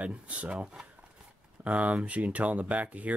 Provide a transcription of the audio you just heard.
So, as you can tell on the back of here,